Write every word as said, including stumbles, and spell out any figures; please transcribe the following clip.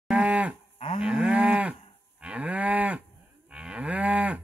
(no speech)